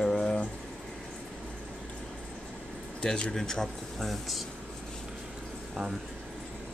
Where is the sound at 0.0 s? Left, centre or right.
Centre.